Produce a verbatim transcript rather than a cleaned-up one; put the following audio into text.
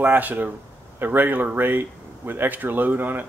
Flash at a, a regular rate with extra load on it.